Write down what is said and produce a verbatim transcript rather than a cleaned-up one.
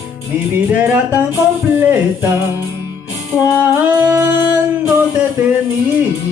Mi vida era tan completa cuando te tenía.